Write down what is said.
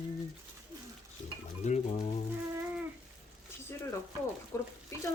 만들고. 치즈를 넣고 밖으로 삐져.